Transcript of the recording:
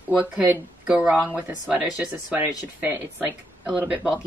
What could go wrong with a sweater? It's just a sweater, it should fit. It's like a little bit bulky.